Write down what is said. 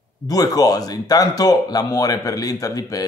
Due cose, intanto l'amore per l'Inter di